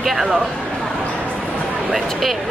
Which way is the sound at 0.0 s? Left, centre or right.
Centre.